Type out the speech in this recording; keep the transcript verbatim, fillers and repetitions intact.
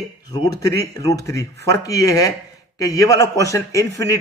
Root three root three. फर्क ये है कि ये वाला क्वेश्चन इन्फिनिटी।